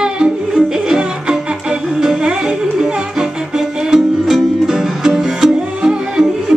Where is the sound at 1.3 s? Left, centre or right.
Centre.